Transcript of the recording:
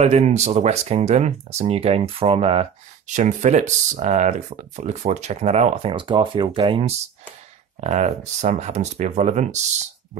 Paladins of the West Kingdom. That's a new game from Shem Phillips. Look forward to checking that out. I think it was Garphill Games. Some happens to be of relevance.